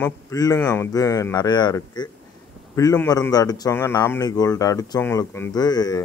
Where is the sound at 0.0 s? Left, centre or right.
Centre.